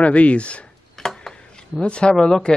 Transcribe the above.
One of these. Let's have a look at.